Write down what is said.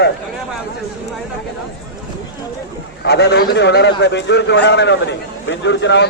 आता नोंदणी होणारच नाही, बिंजूरची होणार नाही नोंदणी. बिंजूरची नाव.